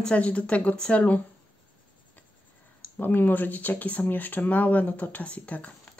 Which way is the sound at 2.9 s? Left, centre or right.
Left.